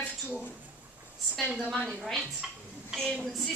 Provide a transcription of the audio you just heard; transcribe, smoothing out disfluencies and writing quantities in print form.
To spend the money, right? And